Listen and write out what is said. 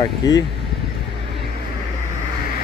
Aqui.